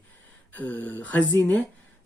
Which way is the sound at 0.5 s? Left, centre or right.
Left.